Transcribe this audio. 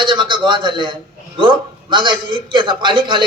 म्हाका गोवा जाल्ले गो मागाशी इतके आसा पाणी खाले.